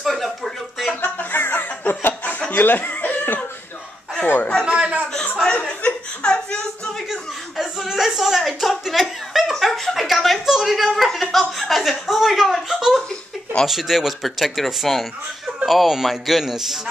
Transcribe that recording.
Toilet for your thing. You left. Four. I know, the toilet. I feel stupid because as soon as I saw that, I tucked it. I got my phone and I ran out. I said, "Oh my god! Oh my god." All she did was protected her phone. Oh my goodness.